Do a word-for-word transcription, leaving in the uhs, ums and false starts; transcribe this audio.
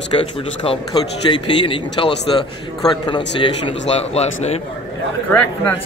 Coach, we're just calling him Coach J P, and he can tell us the correct pronunciation of his last name. Yeah, the correct pronunciation.